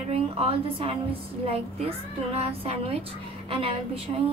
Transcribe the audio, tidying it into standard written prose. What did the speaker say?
Doing all the sandwich like this tuna sandwich, and I will be showing.